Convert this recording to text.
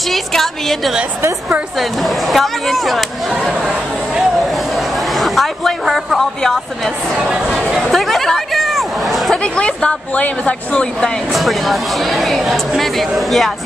She's got me into this. This person got me into it. I blame her for all the awesomeness. What did I do? Technically, it's not blame, it's actually thanks, pretty much. Maybe. Yes.